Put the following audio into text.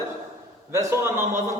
Ve sonra namazın.